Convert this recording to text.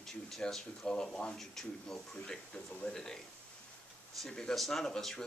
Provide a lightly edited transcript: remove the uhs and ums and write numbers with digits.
Two tests, we call it longitudinal predictive validity. See, because none of us really